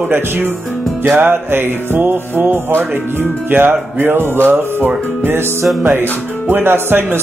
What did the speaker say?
That you got a full, full heart and you got real love for Miss Amazing. When I say Miss